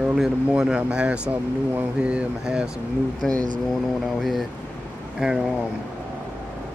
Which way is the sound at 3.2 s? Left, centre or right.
Centre.